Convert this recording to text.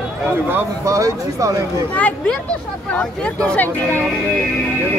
Բահե չի բարեկել։ Այդ Բերտուշ, Բերտուշ ենք։